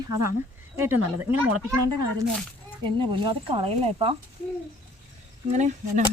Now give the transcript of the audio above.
അതാണ് ഏറ്റവും നല്ലത്. ഇങ്ങനെ മുളപ്പിക്കണതിന്റെ കാര്യം എന്ന് പറഞ്ഞാൽ എന്നെ പൊന്നു അത് കളയില്ല ഇപ്പം. ഇങ്ങനെ എന്നാ.